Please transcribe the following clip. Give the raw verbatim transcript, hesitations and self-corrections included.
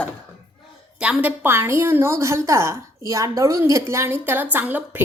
त्यामध्ये पाणी न घालता या दळून घेतल्या आणि त्याला चांगलं फेटून.